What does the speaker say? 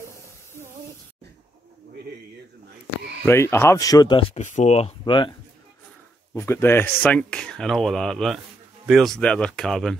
Right, I have showed this before, right? We've got the sink and all of that, right? There's the other cabin.